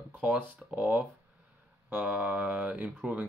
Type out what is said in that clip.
cost of improving.